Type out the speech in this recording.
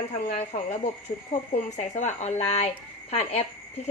ทำงานของระบบชุดควบคุมแสงสว่างออนไลน์ ผ่านแอปพลิเค